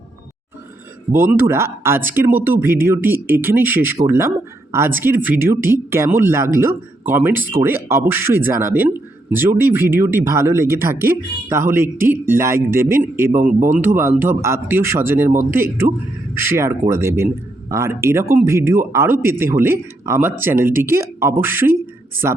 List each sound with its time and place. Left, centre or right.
1.1 s a man's voice: centre